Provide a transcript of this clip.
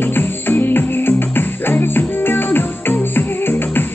誓言，来的轻描又淡写。